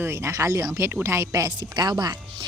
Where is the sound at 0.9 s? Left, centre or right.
Right.